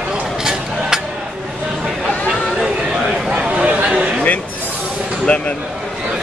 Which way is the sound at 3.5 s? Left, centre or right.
Right.